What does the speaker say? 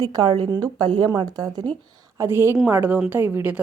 ಕಾಳಿಂದು ಪಲ್ಯ ಮಾಡ್ತಾಯಿದ್ದೀನಿ. ಅದು ಹೇಗೆ ಮಾಡೋದು ಅಂತ ಈ ವಿಡಿಯೋದಲ್ಲಿ.